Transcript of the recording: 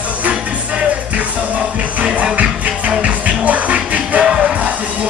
A freaky thing. Bring some of your friends and we can turn this to a freaky thing. I just want.